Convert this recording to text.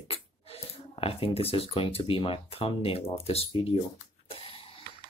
I think this is going to be my thumbnail of this video.